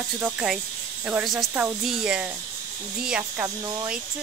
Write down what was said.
Tudo ok. Agora já está o dia a ficar de noite.